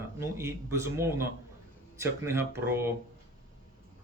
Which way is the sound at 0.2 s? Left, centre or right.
Centre.